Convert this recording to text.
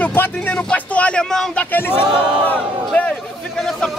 No padre nem no pastor alemão, daquele jeitão. Ei, fica nessa.